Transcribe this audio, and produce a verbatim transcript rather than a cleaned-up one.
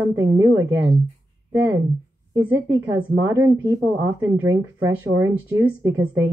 Something new again. Then, is it because modern people often drink fresh orange juice because they